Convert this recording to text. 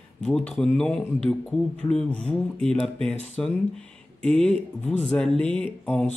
Votre nom de couple, vous et la personne, et vous allez